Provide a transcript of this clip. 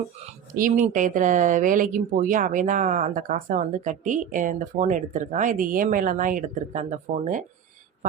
Evening டயத்தில் வேலைக்கும் போய் அவன் தான் அந்த காசை வந்து கட்டி இந்த ஃபோன் எடுத்திருக்கான். இது என் மேலே தான் எடுத்திருக்கான் அந்த ஃபோனு.